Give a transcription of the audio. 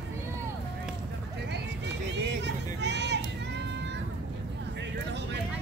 JB. Hey, you're in the hole, man.